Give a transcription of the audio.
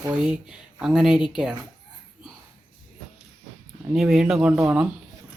പോയി അങ്ങനെ ഇരിക്കുകയാണ്. ഇനി വീണ്ടും കൊണ്ടുപോകണം.